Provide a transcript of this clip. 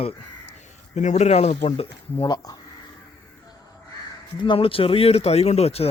പിന്നെ ഇവിടെ ഒരാൾ നിൽപ്പുണ്ട്, മുള. ഇത് നമ്മൾ ചെറിയൊരു തൈ കൊണ്ട് വെച്ചതാണ്.